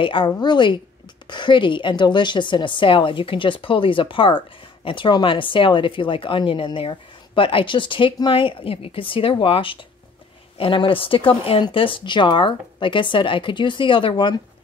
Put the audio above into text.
They are really pretty and delicious in a salad. You can just pull these apart and throw them on a salad if you like onion in there. But I just take my, you can see they're washed, and I'm going to stick them in this jar. Like I said, I could use the other one.